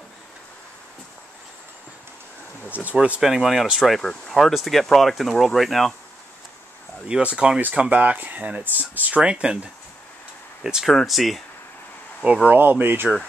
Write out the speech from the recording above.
Because it's worth spending money on a striper. Hardest to get product in the world right now. The U.S. economy has come back and it's strengthened its currency over all major